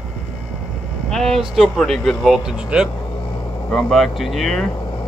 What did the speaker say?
And still pretty good voltage dip. Going back to here.